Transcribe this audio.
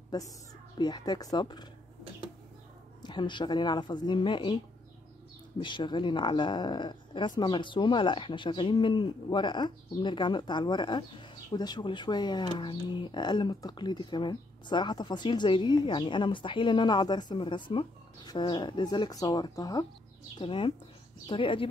بس بيحتاج صبر. إحنا مش شغالين على فازلين مائي، مش شغالين على رسمة مرسومة، لا إحنا شغالين من ورقة وبنرجع نقطع الورقة، وده شغل شوية يعني أقل من التقليدي كمان. بصراحة تفاصيل زي دي يعني أنا مستحيل ان أنا اقعد ارسم الرسمة، فلذلك صورتها. تمام. الطريقة دي.